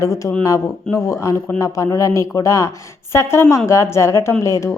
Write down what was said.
అడుగుతున్నావు. నువ్వు అనుకున్న పనులన్నీ కూడా సక్రమంగా జరగటం లేదు.